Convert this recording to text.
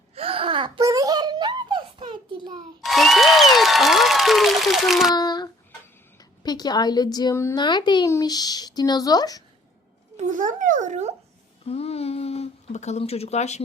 Bunu yerine mi gösterdiler? Evet, aferin kızıma. Peki Aylacığım, neredeymiş dinozor? Bulamıyorum. Bakalım çocuklar şimdi.